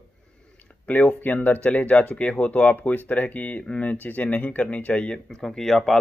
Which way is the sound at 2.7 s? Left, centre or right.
Left.